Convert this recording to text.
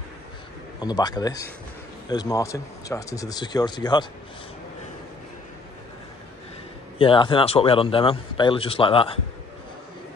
On the back of this, there's Martin chatting to the security guard. Yeah, I think that's what we had on demo. Baler just like that.